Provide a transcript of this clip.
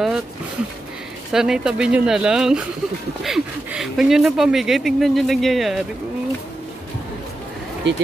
Sana itabi nyo na lang. Huwag nyo na pamigay. Tingnan nyo nangyayari. Oh.